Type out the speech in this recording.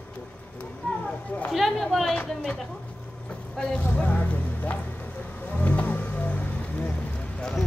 Tu l'as mis voilà, de mettre. Allez, favor.